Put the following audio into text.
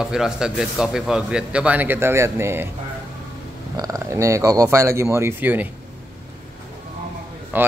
Coffee Roaster, great coffee for great. Coba ini kita lihat nih. Nah, ini Kokofai lagi mau review nih. Oh.